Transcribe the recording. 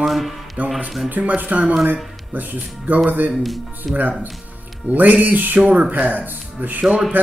Don't want to spend too much time on it. Let's just go with it and see what happens. Ladies' shoulder pads. The shoulder